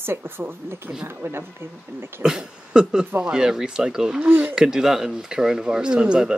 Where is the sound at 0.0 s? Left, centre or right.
Right.